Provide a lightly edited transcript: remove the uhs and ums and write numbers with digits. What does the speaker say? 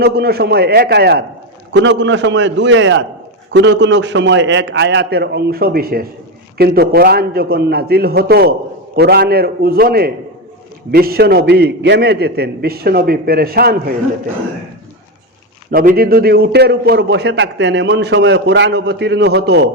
কোনো কোনো সময় এক আয়াত, কোনো কোনো সময় দুই আয়াত, কোনো কোনো সময় এক আয়াতের অংশ বিশেষ। কিন্তু কোরআন যখন নাজিল হতো, কোরআনের ওজনে বিশ্বনবী গেমে যেতেন, বিশ্বনবী পেরেশান হয়ে যেতেন। নবীজি যদি উটের উপর বসে থাকতেন, এমন সময় কোরআন অবতীর্ণ হতো।